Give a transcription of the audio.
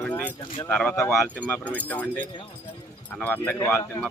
తర్వాత వాల్తిమ్మాపురం ఇట్టామండి. అన్నవరం దగ్గర.